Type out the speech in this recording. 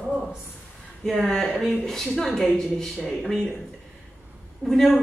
Course. Yeah, I mean, she's not engaging, is she? I mean, we know.